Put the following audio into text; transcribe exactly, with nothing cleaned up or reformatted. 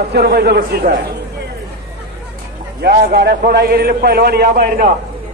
पाचशे रुपयाचं बक्षीस आहे. या गाड्या सोडाय गेलेले पैलवान या बाहेरनं.